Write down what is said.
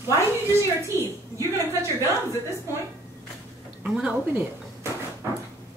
Why are you using your teeth? You're gonna cut your gums at this point. I want to open it.